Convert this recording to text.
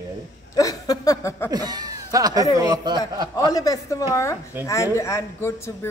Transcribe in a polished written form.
Anyway, all the best tomorrow. Thank you. And good to be.